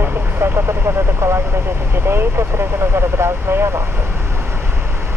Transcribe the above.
257, autorizando a decolagem 28 direita, 310 graus, 69.